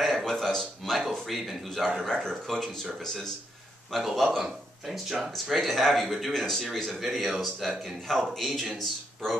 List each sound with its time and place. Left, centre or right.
0.0 s a sound: centre
1.2 s a man's voice: centre
3.9 s a man's voice: centre
5.3 s a man's voice: centre